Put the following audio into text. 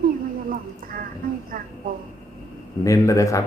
เอายาหม่องทาให้ค่ะ เน้นเลยนะครับ